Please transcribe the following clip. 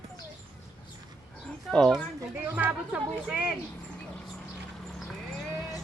Oh. Hindi umabot sa bukid.